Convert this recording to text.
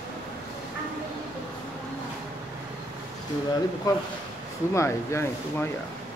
对啦，你无看司马懿遮尔司马懿。